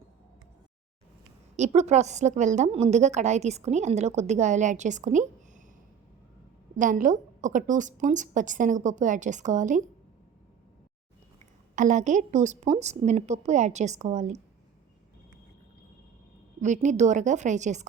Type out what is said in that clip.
ఇప్పుడు ప్రాసెస్లోకి వెళ్దాం. ముందుగా కడాయి తీసుకుని అందులో కొద్దిగా ఆయిల్ యాడ్ చేసుకుని దానిలో ఒక 2 స్పూన్స్ పచ్చిశనగపప్పు యాడ్ చేసుకోవాలి. అలాగే 2 స్పూన్స్ మినపప్పు యాడ్ చేసుకోవాలి. వీటిని దోరగా ఫ్రై చేసుకోవాలి.